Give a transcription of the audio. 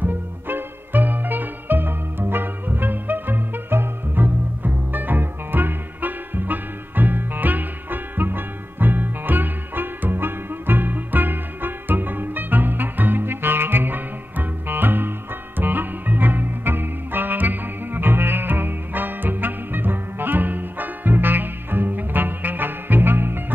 (no speech)